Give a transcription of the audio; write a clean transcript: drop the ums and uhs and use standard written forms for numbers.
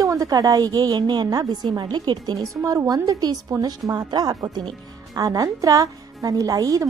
ಒಂದು ಕಡಾಯಿಗೆ ಎಣ್ಣೆಯನ್ನು ಬಿಸಿ ಮಾಡ್ಲಿಕ್ಕೆ ಇಡ್ತೀನಿ. ಸುಮಾರು 1 ಟೀ ಸ್ಪೂನಷ್ಟು ಮಾತ್ರ ಹಾಕೋತೀನಿ. ಆ ನಂತರ ನಾನಿಲ್ಲಿ 5